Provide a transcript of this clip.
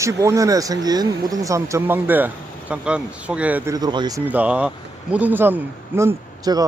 15년에 생긴 무등산 전망대 잠깐 소개해 드리도록 하겠습니다. 무등산은 제가